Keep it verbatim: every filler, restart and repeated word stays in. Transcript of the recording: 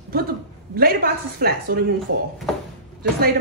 Put the, lay the boxes flat so they won't fall. Just lay them.